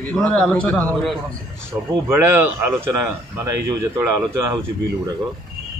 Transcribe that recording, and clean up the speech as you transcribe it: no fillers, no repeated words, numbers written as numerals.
ଆଲୋଚନା। ସବୁବେଳେ ଆଲୋଚନା, ମାନେ ଏଇ ଯେଉଁ ଯେତେବେଳେ ଆଲୋଚନା ହେଉଛି ବିଲ୍ ଗୁଡ଼ାକ।